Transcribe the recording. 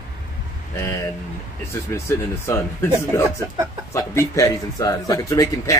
And it's just been sitting in the sun. It's melted. It's like a beef patty's inside. It's like a Jamaican patty.